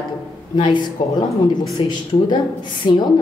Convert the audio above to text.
Na escola onde você estuda, sim ou não?